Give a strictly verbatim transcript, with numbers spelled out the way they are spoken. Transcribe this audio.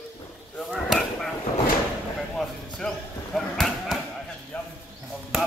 Sớm, bang, bang. Bang, qua thì sớm. Bang, bang, bang, hai hand yam.